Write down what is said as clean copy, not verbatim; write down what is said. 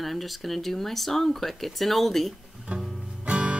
I'm just going to do my song quick. It's an oldie.